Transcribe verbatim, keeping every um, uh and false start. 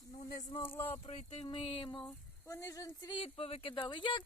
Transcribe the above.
Ну, не змогла пройти мимо. Вони ж он цвіт повикидали. Як